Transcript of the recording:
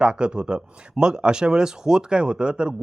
टाकत होतं. मग अशा वेळेस होत काय होतं, तर